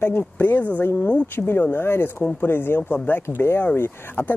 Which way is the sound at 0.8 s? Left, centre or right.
Left.